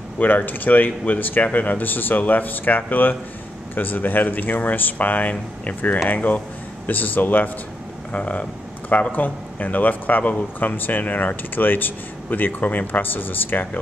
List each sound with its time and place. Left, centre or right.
0.2 s speech: left
8.1 s speech: left